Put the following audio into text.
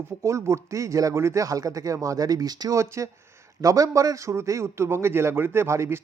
উপকূলবর্তী জেলাগুলিতে হালকা থেকে মাঝারি বৃষ্টিও হচ্ছে। নভেম্বরের শুরুতেই উত্তরবঙ্গের জেলাগুলিতে ভারী বৃষ্টি।